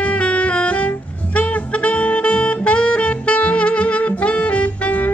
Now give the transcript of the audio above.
(no speech)